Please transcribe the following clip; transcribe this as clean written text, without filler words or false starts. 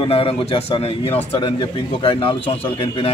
నగరంకి వచ్చేస్తాను, ఈయన వస్తాడని చెప్పి ఇంకొక ఆయన 4 సంవత్సరాలు కనిపిన.